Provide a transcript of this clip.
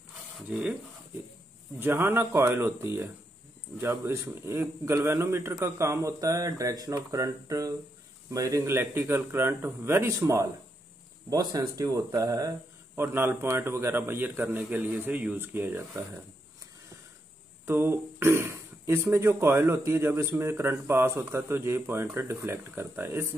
जी जहां ना कॉइल होती है, जब इसमें एक गैल्वेनोमीटर का काम होता है direction of current measuring electrical current very small, बहुत सेंसिटिव होता है और नल पॉइंट वगैरह मेजर करने के लिए इसे यूज किया जाता है। तो इसमें जो कॉइल होती है, जब इसमें करंट पास होता है तो जे पॉइंट डिफ्लेक्ट करता है। इस